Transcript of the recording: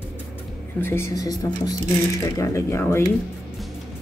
Não sei se vocês estão conseguindo enxergar legal aí.